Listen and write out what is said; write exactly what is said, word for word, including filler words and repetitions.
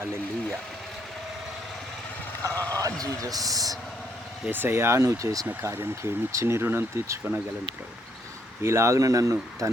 హల్లెలూయా. Jesus, ఏసయ్యా, నువ్వు చేసిన కార్యంకి ఏమిచ్చి నీ రుణం తీర్చుకొనగలను ప్రభు? ఈలాగున నన్ను.